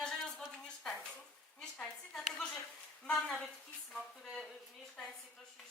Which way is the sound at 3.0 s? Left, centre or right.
Centre.